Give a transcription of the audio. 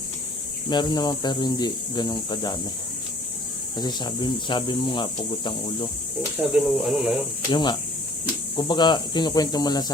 Meron naman pero hindi ganun kadami. Kasi sabi mo nga, pugot ang ulo. Yung sabi nung ano na yun. Yung nga, kumbaga kinukwento mo lang sa